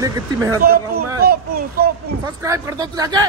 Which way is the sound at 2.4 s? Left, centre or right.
Centre.